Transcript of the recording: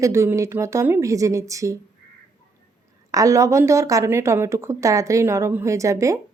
2 minute মতো আমি ভেজে নিচ্ছি। আর লবণ দেওয়ার কারণে টমেটো খুব তাড়াতাড়ি নরম হয়ে যাবে।